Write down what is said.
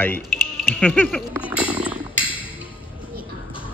い。